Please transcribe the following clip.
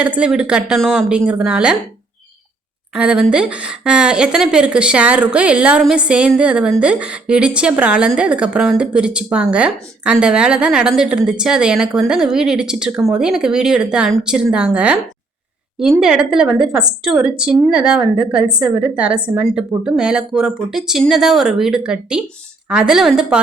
இடத்துல வீடு கட்டணும் அப்படிங்கிறதுனால அதை வந்து எத்தனை பேருக்கு ஷேர் இருக்கோ எல்லாருமே சேர்ந்து அதை வந்து இடித்து அப்புறம் அளந்து அதுக்கப்புறம் வந்து பிரிச்சுப்பாங்க. அந்த வேலை தான் நடந்துட்டு இருந்துச்சு. அதை எனக்கு வந்து அங்கே வீடு இடிச்சிட்டு இருக்கும் போது எனக்கு வீடியோ எடுத்து அனுப்பிச்சிருந்தாங்க. இந்த இடத்துல வந்து ஃபஸ்ட்டு ஒரு சின்னதாக வந்து கல் சுவர் தர சிமெண்ட்டு போட்டு மேலே கூரை போட்டு சின்னதாக ஒரு வீடு கட்டி அதில் வந்து.